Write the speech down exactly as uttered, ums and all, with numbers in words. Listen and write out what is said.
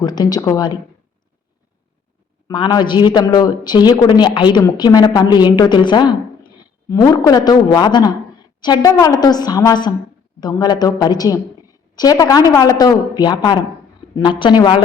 గుర్తుంచుకోవాలి. మానవ జీవితంలో చెయ్యకూడని ఐదు ముఖ్యమైన పనులు ఏంటో తెలుసా? మూర్ఖులతో వాదన, చెడ్డవాళ్లతో సావాసం, దొంగలతో పరిచయం, చేతగాని వాళ్లతో వ్యాపారం, నచ్చని వాళ్ళ.